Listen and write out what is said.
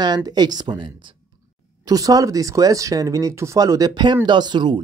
And exponent. To solve this question, we need to follow the PEMDAS rule.